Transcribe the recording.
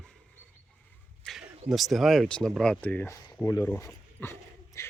Не встигають набрати кольору.